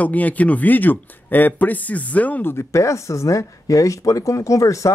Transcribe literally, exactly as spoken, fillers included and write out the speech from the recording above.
Alguém aqui no vídeo é, precisando de peças, né? E aí a gente pode conversar.